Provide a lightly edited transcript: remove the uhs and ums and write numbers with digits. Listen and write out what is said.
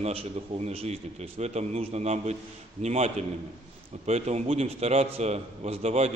Нашей духовной жизни. То есть в этом нужно нам быть внимательными. Вот поэтому будем стараться воздавать.